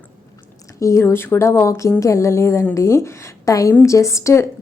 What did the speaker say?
ఈరోజు కూడా వాకింగ్కి వెళ్ళలేదండి. Time just